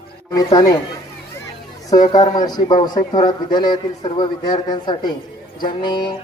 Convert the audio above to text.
निमित्ताने सहकार महर्षी भाऊसाहेब थोरात विद्यालयातील सर्व विद्यार्थ्यांसाठी ज्यांनी.